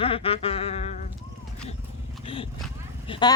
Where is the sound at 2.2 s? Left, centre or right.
Centre.